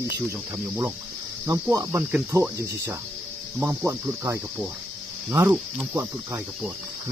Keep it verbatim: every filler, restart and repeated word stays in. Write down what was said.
Isu jong tham yo mulong ngam kwa ban ken tho jing sisa ngam kwa plut kai ka por ngaru ngam kwa plut kai ka por.